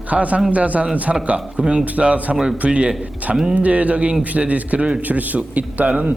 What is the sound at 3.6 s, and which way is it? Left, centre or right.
A man's voice, right.